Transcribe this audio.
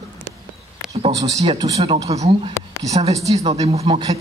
Je pense aussi à tous ceux d'entre vous qui s'investissent dans des mouvements chrétiens.